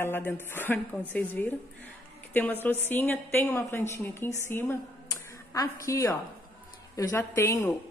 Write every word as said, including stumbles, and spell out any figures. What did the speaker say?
Lá dentro do forno, como vocês viram. Aqui tem umas loucinhas, tem uma plantinha aqui em cima. Aqui, ó, eu já tenho.